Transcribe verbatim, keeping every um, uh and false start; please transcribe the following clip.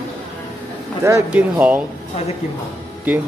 这金红，啊，这金红。金。